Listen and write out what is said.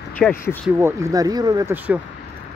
Чаще всего игнорируем это все.